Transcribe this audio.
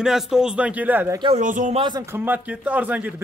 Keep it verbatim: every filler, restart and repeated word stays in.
Enasi o'zidan keladi aka, yozolmasin, qimmat ketdi, arzon ketdi.